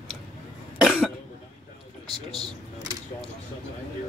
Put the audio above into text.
Excuse.